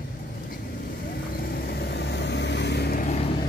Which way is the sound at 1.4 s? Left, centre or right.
Left.